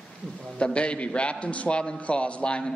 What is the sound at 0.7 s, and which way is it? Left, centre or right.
A man's voice, left.